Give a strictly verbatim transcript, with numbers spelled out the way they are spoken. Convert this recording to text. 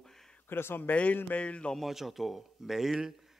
그래서 매일매일 넘어져도 매일